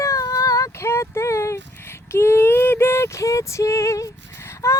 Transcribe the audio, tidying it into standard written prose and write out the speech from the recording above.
খেতে কি দেখেছি?